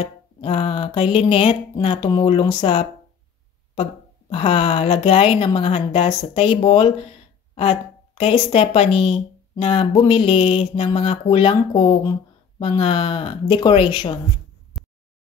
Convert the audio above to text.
Kay Lynette na tumulong sa paglagay ng mga handa sa table at kay Stephanie na bumili ng mga kulang kong mga decoration.